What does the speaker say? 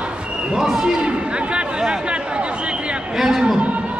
Балл синим. Накатывай, накатывай, держи крепко. 5 секунд.